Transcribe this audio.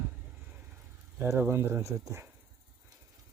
ಯಾರೋ ಬಂದರು ಅನ್ಸುತ್ತೆ.